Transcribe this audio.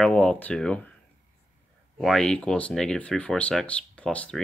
Parallel to y equals negative 3/4 x plus 3.